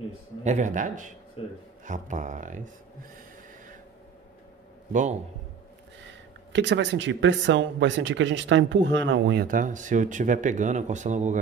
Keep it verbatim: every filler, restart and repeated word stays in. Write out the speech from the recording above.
Isso, né? É verdade? Sei. Rapaz. Bom, o que que você vai sentir? Pressão. Vai sentir que a gente tá empurrando a unha, tá? Se eu estiver pegando, encostando em algum lugar.